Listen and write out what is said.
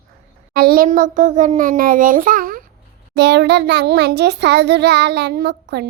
మళ్ళీ మొక్కుకున్నాను తెలుసా? దేవుడు నాకు మంచి చదువు రావాలని మొక్కుకున్నా.